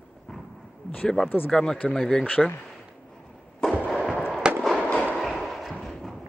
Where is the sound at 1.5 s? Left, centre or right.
Centre.